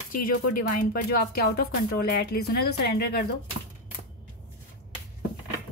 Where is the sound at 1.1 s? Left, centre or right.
Left.